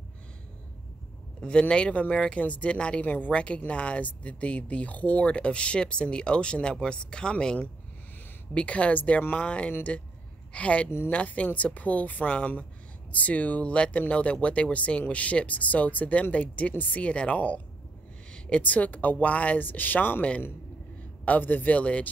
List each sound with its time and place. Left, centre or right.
1.4 s speech: centre